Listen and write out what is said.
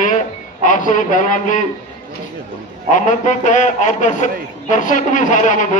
आप सभी पहलवान भी आमंत्रित है और दर्शक भी सारे आमंत्रित।